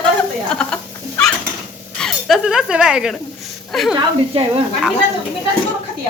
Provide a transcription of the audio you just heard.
तसंच असते माझ्याकडं. आवडीची आहे. आणि मिठाच करून खाते.